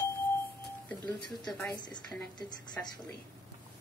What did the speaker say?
The Bluetooth device is connected successfully.